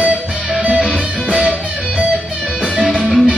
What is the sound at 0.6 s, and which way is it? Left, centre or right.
Music, right.